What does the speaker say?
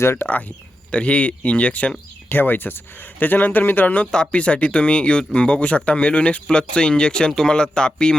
Result आहे. तर हे इंजेक्शन ठेवायचंच. त्याच्यानंतर मित्रांनो, तापीसाठी तुम्ही बघू शकता, मेलोनेक्स प्लसचं इंजेक्शन तुम्हाला तापी.